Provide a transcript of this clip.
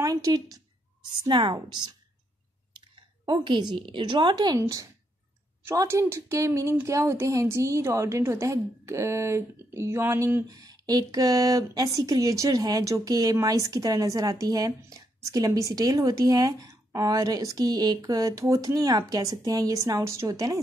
Pointed snouts. Okay जी, rodent. Rodent के meaning क्या होते हैं जी? रॉडेंट होता है यॉनिंग, एक ऐसी क्रिएचर है जो कि माइस की तरह नज़र आती है, उसकी लंबी सी टेल होती है और उसकी एक थोथनी आप कह सकते हैं, ये स्नाउट्स जो होते हैं ना।